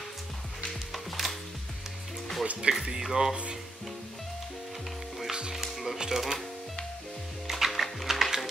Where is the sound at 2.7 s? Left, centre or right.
Right.